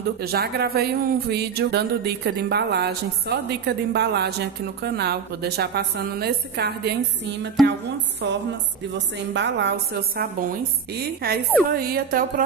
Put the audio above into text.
Eu já gravei um vídeo dando dica de embalagem, só dica de embalagem aqui no canal. Vou deixar passando nesse card aí em cima, tem algumas formas de você embalar os seus sabões. E é isso aí, até o próximo.